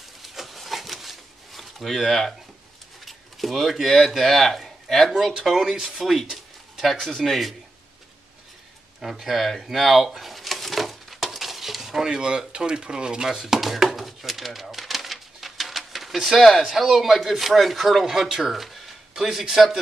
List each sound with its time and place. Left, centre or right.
0.2 s a sound: centre
3.1 s speech: centre
5.6 s speech: centre
6.3 s speech: centre
9.0 s a sound: centre
12.1 s speech: centre
13.6 s a sound: centre
16.3 s speech: centre
16.6 s speech: centre